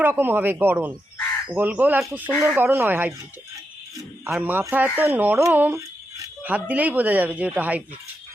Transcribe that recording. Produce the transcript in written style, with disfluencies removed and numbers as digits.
রকম হবে গড়ন, গোল গোল আর খুব সুন্দর গড়ন হয় হাইব্রিডে। আর মাথা এত নরম, হাত দিলেই বোঝা যাবে যে ওটা হাইব্রিড।